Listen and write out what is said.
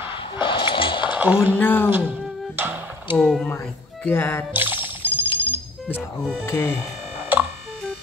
Oh no. Oh my god. Ok.